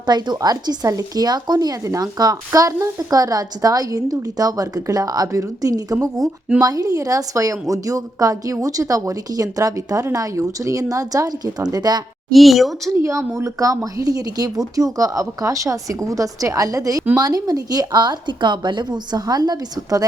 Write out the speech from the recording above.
25 ಅರ್ಜಿ ಸಲ್ಲಿಕೆಯ ಕೊನೆಯ ದಿನಾಂಕ. ಕರ್ನಾಟಕ ರಾಜ್ಯದ ಹಿಂದುಳಿದ ವರ್ಗಗಳ ಅಭಿವೃದ್ಧಿ ನಿಗಮವು ಮಹಿಳೆಯರ ಸ್ವಯಂ ಉದ್ಯೋಗಕ್ಕಾಗಿ ಉಚಿತ ಹೊಲಿಗೆ ಯಂತ್ರ ವಿತರಣಾ ಯೋಜನೆಯನ್ನ ಜಾರಿಗೆ ತಂದಿದೆ. ಈ ಯೋಜನೆಯ ಮೂಲಕ ಮಹಿಳೆಯರಿಗೆ ಉದ್ಯೋಗ ಅವಕಾಶ ಸಿಗುವುದಷ್ಟೇ ಅಲ್ಲದೆ ಮನೆ ಮನೆಗೆ ಆರ್ಥಿಕ ಬಲವೂ ಸಹ ಲಭಿಸುತ್ತದೆ.